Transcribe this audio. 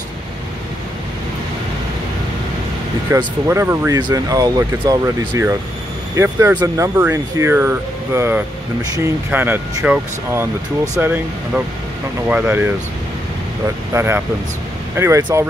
Because for whatever reason, oh look, it's already zeroed. If there's a number in here, the machine kind of chokes on the tool setting. I don't know why that is, but that happens. Anyway, it's already